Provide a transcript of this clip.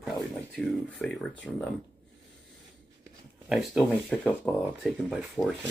Probably my two favorites from them. I still may pick up Taken by Force.